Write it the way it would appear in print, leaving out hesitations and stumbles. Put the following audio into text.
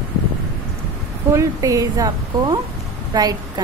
Full page आपको right करना।